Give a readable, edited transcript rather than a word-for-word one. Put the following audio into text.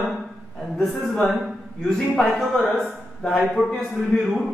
And this is 1. Using Pythagoras, the hypotenuse will be root.